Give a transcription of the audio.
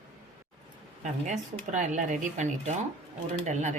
பாருங்கள், சூப்பராக எல்லாம் ரெடி பண்ணிட்டோம். உருண்டெல்லாம்.